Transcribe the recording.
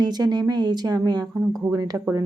নিচে নেমে এই যে আমি এখন ঘুগনিটা করে।